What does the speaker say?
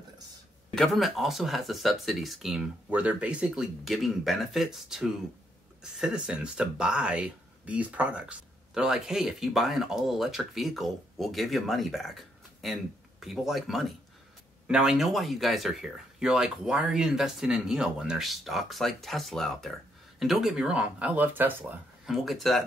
This. The government also has a subsidy scheme where they're basically giving benefits to citizens to buy these products. They're like, hey, if you buy an all-electric vehicle, we'll give you money back. And people like money. Now, I know why you guys are here. You're like, why are you investing in NIO when there's stocks like Tesla out there? And don't get me wrong, I love Tesla, and we'll get to that.